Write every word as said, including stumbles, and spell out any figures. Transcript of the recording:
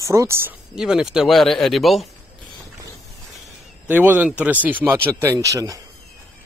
Fruits, even if they were edible, they wouldn't receive much attention.